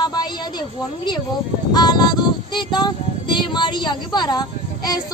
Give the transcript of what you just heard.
Bahía de Juan Griego, a las dos tetas de María Guevara. Eso.